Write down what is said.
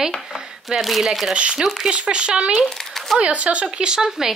We hebben hier lekkere snoepjes voor Sammy. Oh, je had zelfs ook je zand mee.